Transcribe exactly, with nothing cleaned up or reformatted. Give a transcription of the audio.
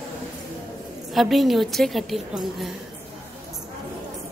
அப்படியே இங்கே வச்சே கட்டியிருப்பாங்க.